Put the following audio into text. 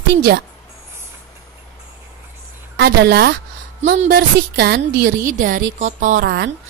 Istinja adalah membersihkan diri dari kotoran